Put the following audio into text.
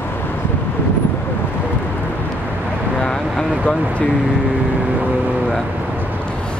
Yeah, I'm going to.